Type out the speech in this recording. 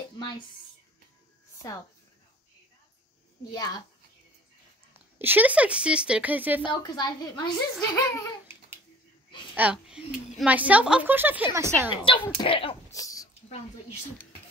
Myself. Yeah. You should have said sister, because if... No, because I've hit my sister. Oh. Myself? Of course I've hit myself. Don't bounce. Brown's like, you're so...